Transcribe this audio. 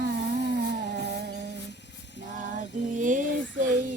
నాదు యేసయ్యా.